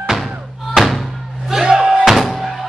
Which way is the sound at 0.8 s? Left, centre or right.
Centre.